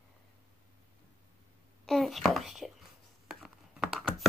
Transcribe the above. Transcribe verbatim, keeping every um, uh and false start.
And it's supposed to.